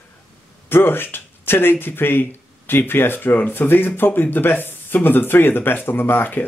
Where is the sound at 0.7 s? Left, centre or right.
Left.